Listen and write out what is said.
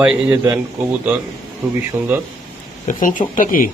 ভাই এই যে দেন কবুতর, খুবই সুন্দর। দেখছেন চোখটা কি?